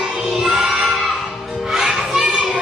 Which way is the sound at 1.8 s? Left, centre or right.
Centre.